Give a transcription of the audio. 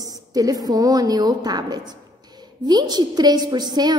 telefone ou tablet. 23%